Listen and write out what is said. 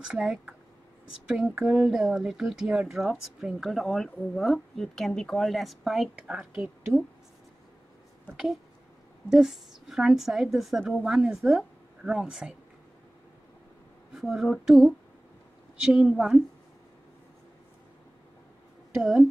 Looks like sprinkled little teardrops sprinkled all over. It can be called as spiked RK2. Okay, this front side, this row 1 is the wrong side. For row 2, chain 1, turn.